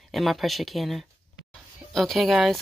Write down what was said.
in my pressure canner. Okay guys,